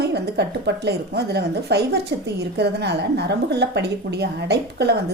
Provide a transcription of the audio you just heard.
வந்து கட்டுப்பாட்டில் இருக்கும். இதில் வந்து ஃபைபர் சத்து இருக்கிறதுனால நரம்புகளில் படியக்கூடிய அடைப்புகளை வந்து